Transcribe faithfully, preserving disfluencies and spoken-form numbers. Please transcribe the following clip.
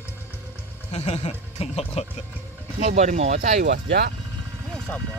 Tempat kota. Mau bari mawa cai wasja. Oh, sabar.